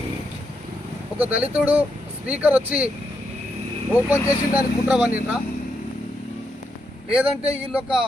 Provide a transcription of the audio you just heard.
ఒక దళితుడు స్పీకర్ వచ్చి ఓపెన్ చేసి దాన్ని కుట్ర పన్నిండ్రా, లేదంటే వీళ్ళు ఒక